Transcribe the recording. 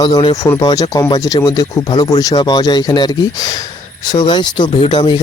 ধরনের ফোন পাওয়া যায়, কম বাজেটের মধ্যে খুব ভালো পরিষেবা পাওয়া যায় এখানে আর কি। সো গাইস, তো ভিডিওটা আমি।